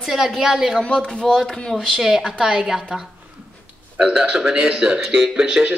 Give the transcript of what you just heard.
רוצה להגיע לרמות גבוהות כמו שאתה הגעת. אז אתה עכשיו בן 10, כשתהיה בן 16.